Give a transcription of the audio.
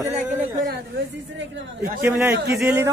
Ko'radi, o'zingiz reklama. 2 million 250 dan.